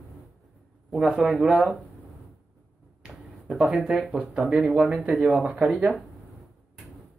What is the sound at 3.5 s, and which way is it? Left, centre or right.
Speech, centre.